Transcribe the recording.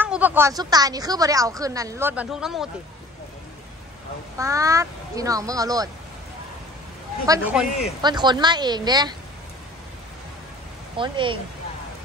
อุปกรณ์ซุปตานี่คือบ่ได้เอาขึ้นนั่นรถบรรทุกน้ำมูติ ป๊าดพี่น้องเบิ่งเอารถ เพิ่นขนมาเองเด้ ขนเอง